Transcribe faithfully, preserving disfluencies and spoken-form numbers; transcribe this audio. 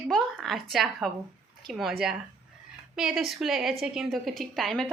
দেখবো আর চা খাবো, কি মজা। মেয়ে তো স্কুলে গেছে, কিন্তু ওকে ঠিক টাইমে।